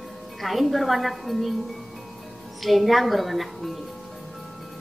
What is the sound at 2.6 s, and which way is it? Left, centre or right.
A woman's voice, centre.